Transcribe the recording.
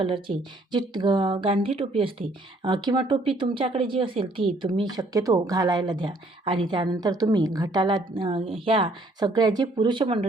कलरची जी गांधी टोपी असते किंवा टोपी तुमच्याकडे जी असेल ती तुम्ही शक्यतो घालायला द्या. आणि त्यानंतर तुम्ही घटाला ह्या सगळ्या जे पुरुष मंडळी.